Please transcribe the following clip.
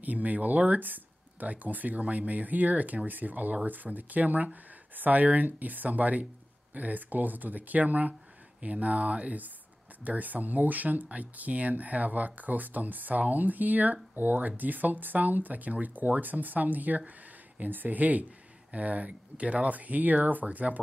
Email alerts, I configure my email here. I can receive alerts from the camera. Siren, if somebody is closer to the camera and there's some motion, I can have a custom sound here or a default sound. I can record some sound here and say, hey, get out of here, for example.